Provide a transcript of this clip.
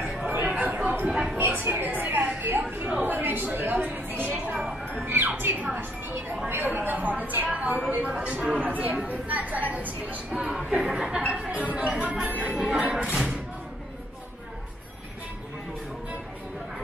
年轻人虽然也要拼搏，但是也要注意自己身体，健康还是第一的。没有一个好的健康，没有好的生活条件，那赚再多钱也是。